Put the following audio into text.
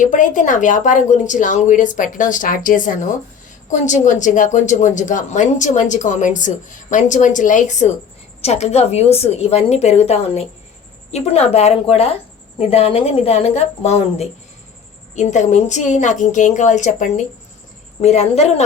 ఎప్పుడైతే నా వ్యాపారం గురించి లాంగ్ వీడియోస్ పెట్టడం స్టార్ట్ చేశానో కొంచెం కొంచెంగా కొంచెం కొంచెంగా మంచి మంచి కామెంట్స్, మంచి మంచి లైక్స్, చక్కగా వ్యూస్ ఇవన్నీ పెరుగుతూ ఉన్నాయి. ఇప్పుడు నా బేరం కూడా నిదానంగా నిదానంగా బాగుంది. ఇంతకు మించి నాకు ఇంకేం కావాలి చెప్పండి. మీరందరూ.